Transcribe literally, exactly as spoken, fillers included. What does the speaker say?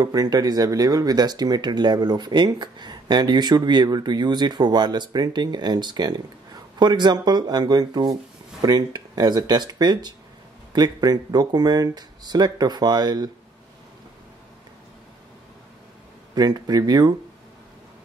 Printer is available with estimated level of ink, and you should be able to use it for wireless printing and scanning. For example, I'm going to print as a test page. Click print document, select a file, print preview.